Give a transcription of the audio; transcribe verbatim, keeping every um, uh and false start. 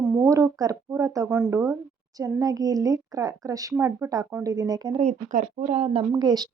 ಮೂರು ಕರ್ಪೂರ ತಗೊಂಡು ಚೆನ್ನಾಗಿ ಇಲ್ಲಿ ಕ್ರಷ್ ಮಾಡಿಬಿಟ್ಟು ಹಾಕ್ಕೊಂಡಿದ್ದೀನಿ. ಯಾಕೆಂದರೆ ಇದು ಕರ್ಪೂರ ನಮಗೆ ಎಷ್ಟು.